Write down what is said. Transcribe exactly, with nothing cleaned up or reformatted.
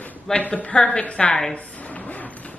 Like the perfect size.